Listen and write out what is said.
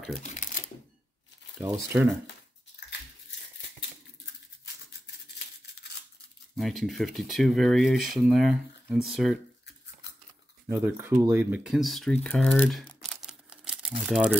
Dallas Turner. 1952 variation there. Insert. Another Kool-Aid McKinstry card. My daughter